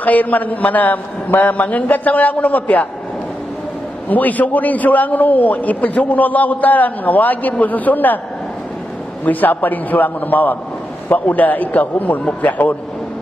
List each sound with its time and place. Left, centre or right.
0.0 s a man's voice: left
4.1 s a man's voice: left
9.2 s a man's voice: left